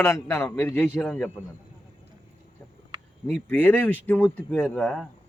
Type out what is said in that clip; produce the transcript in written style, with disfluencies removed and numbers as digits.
అంటున్నాను, మీరు జై శ్రీరామ్ చెప్పండి. నీ పేరే విష్ణుమూర్తి పేరురా.